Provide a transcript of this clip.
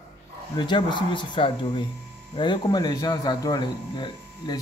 Le diable aussi veut se faire adorer. Regardez comment les gens adorent les